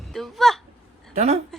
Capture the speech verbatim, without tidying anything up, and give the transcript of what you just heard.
দুব্বা। টানো।